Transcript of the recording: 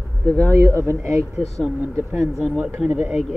The value of an egg to someone depends on what kind of an egg.